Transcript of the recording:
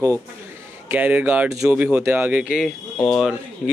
Career guard जो भी होते हैं आगे के। और।